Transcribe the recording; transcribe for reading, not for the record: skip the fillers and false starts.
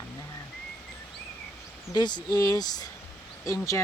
นะคะ This is in.